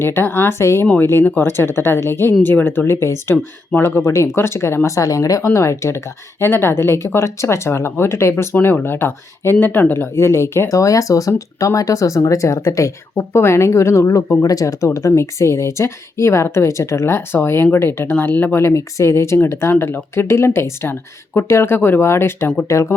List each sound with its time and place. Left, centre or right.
0.0 s speech: left
6.4 s speech: left
10.7 s speech: left
14.9 s speech: left
18.6 s speech: left